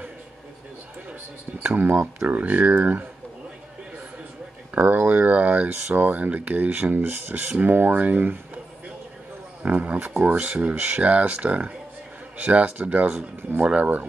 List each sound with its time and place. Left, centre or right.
1.7 s speech: right
4.7 s speech: right
9.6 s speech: right